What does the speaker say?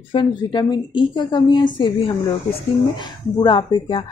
Friends, vitamin E का कमी है से भी हम लोगों की स्किन में बुढ़ापे का।